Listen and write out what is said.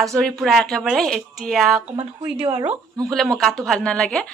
আজৰি পূৰা একেবাৰে। এতিয়া অকণমান শুই দিওঁ আৰু, নুশুলে মোৰ গাটো ভাল নালাগে।